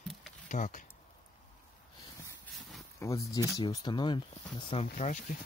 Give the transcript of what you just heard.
Так. Вот здесь ее установим, на самом краешке.